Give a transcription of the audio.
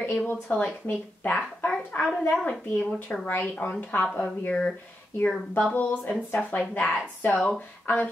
You're able to like make bath art out of them, like be able to write on top of your bubbles and stuff like that. So if